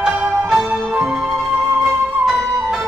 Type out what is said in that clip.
(no speech)